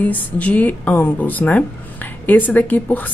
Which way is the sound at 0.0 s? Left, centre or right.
Left.